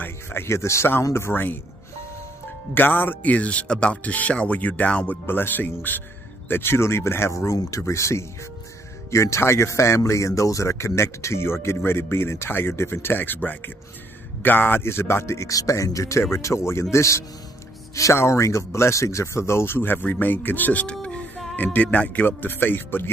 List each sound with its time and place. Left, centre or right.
0.0 s a sound: left
1.1 s a man's voice: left
2.7 s speech: left
5.2 s a man's voice: left
15.5 s speech: left
20.9 s music: centre
21.7 s a man's voice: left